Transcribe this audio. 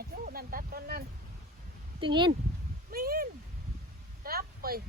ชู้นั่นตัดต้นนั้น ตึงเห็น ไม่เห็นกลับไป